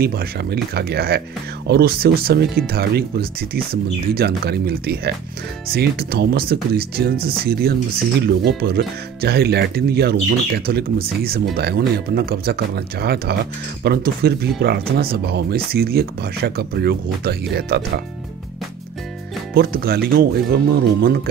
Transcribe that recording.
भाषा में लिखा गया है और उससे उस समय की धार्मिक परिस्थिति संबंधी जानकारी मिलती है। सेंट थॉमस क्रिश्चियंस सीरियन मसीही लोगों पर चाहे लैटिन या रोमन कैथोलिक मसीही समुदायों ने अपना कब्जा करना चाहा था, परंतु फिर भी प्रार्थना सभाओं में सीरियक भाषा का प्रयोग होता ही रहता था। पुर्तगालियों एवं रोमन।